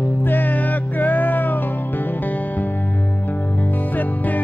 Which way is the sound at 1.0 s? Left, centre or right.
Left.